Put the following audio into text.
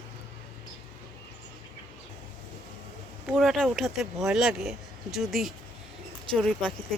পুরাটা উঠাতে ভয় লাগে যদি চড়ুই পাখিতে।